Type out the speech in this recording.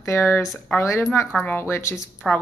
There's Our Lady of Mount Carmel, which is